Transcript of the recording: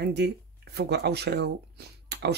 عندي فوق أو.